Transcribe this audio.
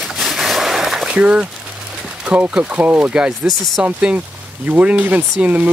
Pure Coca-Cola, guys. This is something you wouldn't even see in the